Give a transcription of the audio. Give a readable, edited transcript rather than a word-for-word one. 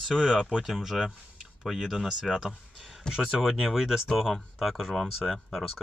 А потім вже поїду на свято. Що сьогодні вийде з того, також вам все розкажу.